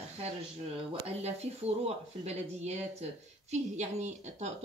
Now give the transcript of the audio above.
خارج والا في فروع في البلديات، فيه يعني.